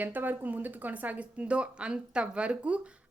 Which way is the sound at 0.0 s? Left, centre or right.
Right.